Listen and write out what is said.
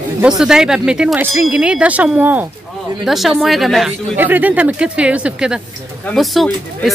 بصوا ده يبقى ب 220 جنيه. ده شمواه، ده شمواه يا جماعة. افرض انت من الكتف يا يوسف كده. بصوا.